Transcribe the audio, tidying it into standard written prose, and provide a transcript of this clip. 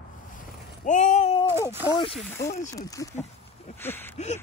Whoa! Push it, push it.